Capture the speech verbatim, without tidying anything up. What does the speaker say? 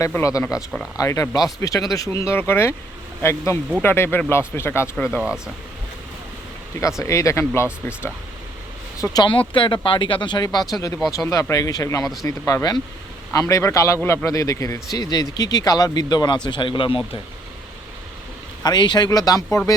টাইপের লতানো কাজ করা। আর এটার ব্লাউজ পিসটা কিন্তু সুন্দর করে একদম বুটা টাইপের ব্লাউজ পিসটা কাজ করে দেওয়া আছে, ঠিক আছে। এই দেখেন ব্লাউজ পিসটা। সো চমৎকার একটা পার্টি কাতান শাড়ি পাচ্ছেন। যদি পছন্দ হয় আপনারা এই শাড়িগুলো আমাদের কাছে নিতে পারবেন। আমরা এবার কালারগুলো আপনাদের দেখিয়ে দিচ্ছি যে কী কী কালার বিদ্যমান আছে শাড়িগুলোর মধ্যে। আর এই শাড়িগুলোর দাম পড়বে।